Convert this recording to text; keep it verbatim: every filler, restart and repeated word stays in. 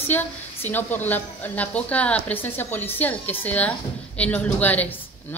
Sino por la, la poca presencia policial que se da en los lugares, ¿no?